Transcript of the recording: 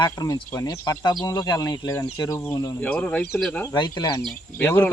ఆక్రమించుకొని పట్టా భూమిలోకి వెళ్ళనీయట్లేదండి. చెరువు భూమిలో నుంచి. ఎవరు రైతులేనా? రైతులే అండి. ఎవరు?